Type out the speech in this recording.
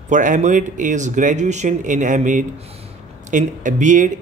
For MEd is graduation in MEd, in B.Ed.